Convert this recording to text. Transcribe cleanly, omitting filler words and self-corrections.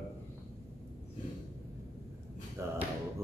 The